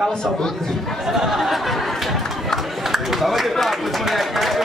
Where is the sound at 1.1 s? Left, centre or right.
Centre.